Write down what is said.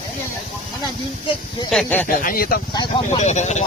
มันน่ะยืนเก๊ก อันนี้ต้อง ใส่ความมัน